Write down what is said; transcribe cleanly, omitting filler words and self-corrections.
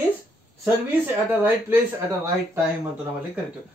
Service at a right place at a right time ಅಂತ ನಾವಲ್ಲಿ ಕರಿತೀವಿ.